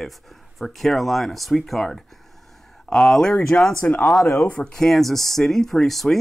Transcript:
For Carolina. Sweet card. Larry Johnson auto for Kansas City. Pretty sweet.